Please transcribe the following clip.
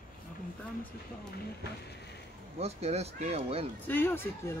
A juntarme así todo bonito. ¿Vos querés que ella vuelva? Sí, yo sí quiero.